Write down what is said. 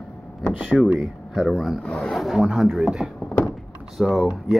And Chewie had a run of 100. So, yeah.